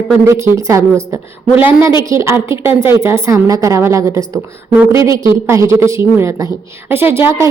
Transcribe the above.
पण देखील चालू असतं. मुलांना देखील आर्थिक टंचाईचा सामना करावा लागत असतो. नोकरी देखील पाहिजे तशी मिळत नाही. अशा ज्या काही